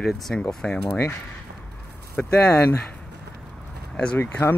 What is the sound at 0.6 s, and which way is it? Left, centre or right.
Speech, centre.